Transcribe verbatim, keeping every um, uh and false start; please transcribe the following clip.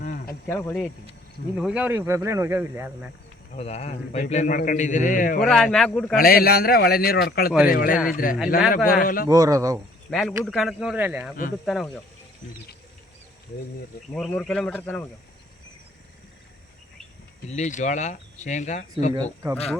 ಅಲ್ಲಿ ಕೆಳಗೆ ಹೊಳಿ ಐತಿ. ಇಲ್ಲಿ ಹೋಗ್ಯಾವ್ರಿ, ಪೈಪ್ಲೈನ್ ಹೋಗ್ಯಾವ ಇಲ್ಲಿ ಅದ್ ಮ್ಯಾಗ. ಹೌದಾ? ಪೈಪ್ ಲೈನ್ ಮಾಡ್ಕೊಂಡಿದ್ದೀರಿ. ಪೂರಾ ಅಲ್ಲಿ ಮ್ಯಾಗ ಗುಡ್. ಮಳೆ ಇಲ್ಲ ಅಂದ್ರೆ ಹೊಳೆ ನೀರು ಹೊಡ್ಕೊಳ್ತೀರಿ, ಹೊಳೆ ಇದ್ರೆ. ಇಲ್ಲಾಂದ್ರೆ ಬೋರ್ವೆಲ್. ಬೋರ್ ಅದಾವು. ಮ್ಯಾಲ ಗುಡ್ ಕಾಣತ್ ನೋಡ್ರಿ ಅಲ್ಲಿ, ಆ ಗುಡ್ಡದ ತನ ಹೋಗ್ಯಾವ. ಮೂರ್ ಮೂರ್ ಕಿಲೋಮೀಟರ್ ತನ ಹೋಗ್ಯಾವ. ಇಲ್ಲಿ ಜೋಳ, ಶೇಂಗಾ, ಶೇಂಗಾ, ಕಬ್ಬು.